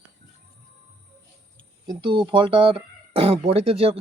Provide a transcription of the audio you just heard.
কিন্তু ফলটার বডিতে যে